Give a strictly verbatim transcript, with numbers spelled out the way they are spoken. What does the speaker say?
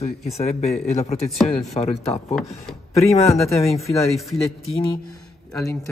Che sarebbe la protezione del faro, il tappo. Prima andate a infilare i filettini all'interno.